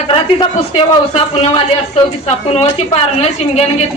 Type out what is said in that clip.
सक्रातीचा पुस्ते वौसा पुनवाले असव दिसा पुनवाची पारणं शिमग्याने घेतली.